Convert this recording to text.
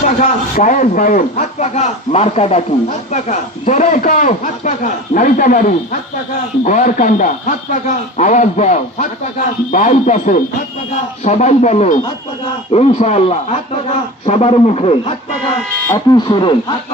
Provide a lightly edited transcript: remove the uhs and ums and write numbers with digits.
কায়েস ভাইয়ের মার্কা ডাকি, জোরে কও, নালিতাবাড়ি গড়কান্দা, আওয়াজ দাও, বাইপাসে সবাই বলো ইনশাআল্লাহ, সবার মুখে একই সুরে।